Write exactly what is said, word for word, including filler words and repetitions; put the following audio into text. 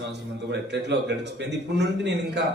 సంవత్సరం అంతా కూడా ఎట్లెట్లో గడిచిపోయింది. ఇప్పుడు నుండి నేను ఇంకా.